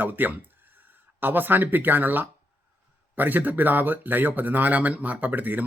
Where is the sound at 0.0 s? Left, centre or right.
Right.